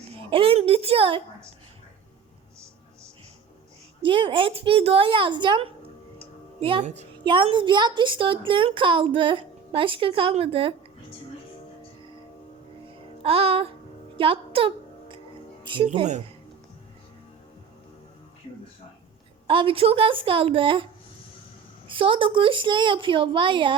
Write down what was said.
Evim bitiyor. Give at me door yazacağım. Ya, Evet. Yalnız bir 64'lüğüm kaldı. Başka kalmadı. Aa, yaptım. Şimdi Oldu mu ev? Abi çok az kaldı. Son dokunuşları yapıyorum var ya.